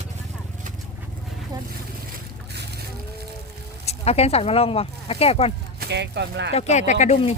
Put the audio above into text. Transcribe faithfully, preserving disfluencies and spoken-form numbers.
เอาแขนสั่นมาลองบ่เอาแก้ก่อน แกก่อนละ เจ้าแก้แต่กระดุมนี่